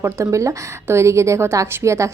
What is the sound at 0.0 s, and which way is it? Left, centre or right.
A woman's voice, right.